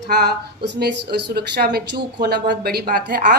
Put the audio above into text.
था उसमें सुरक्षा में चूक होना बहुत बड़ी बात है। आम।